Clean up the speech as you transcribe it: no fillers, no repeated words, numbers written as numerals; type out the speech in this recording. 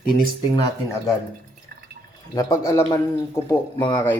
Tinisting natin agad. Napag-alaman ko po, mga kaibigan.